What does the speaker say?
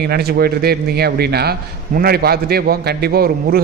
நீங்கள் நினச்சி போயிட்டுருந்தே இருந்தீங்க அப்படின்னா முன்னாடி பார்த்துட்டே போங்க. கண்டிப்பாக ஒரு முருகன்.